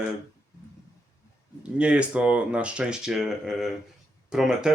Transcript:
Nie jest to na szczęście Prometeusz.